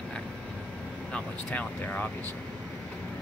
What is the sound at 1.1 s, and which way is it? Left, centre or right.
Speech, centre.